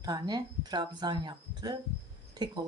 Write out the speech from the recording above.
Tane trabzan yaptı. Tek